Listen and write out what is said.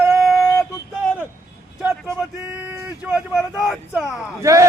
उद्धारक छत्रपती शिवाजी महाराजांचा. जय.